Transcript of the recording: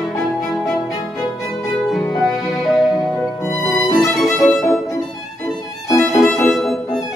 (no speech)